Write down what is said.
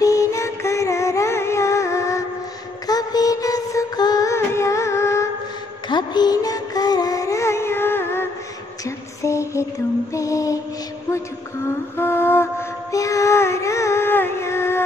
कभी न करार आया, कभी न सुख आया, कभी न करार आया, जब से ये तुम पे मुझको प्यार आया।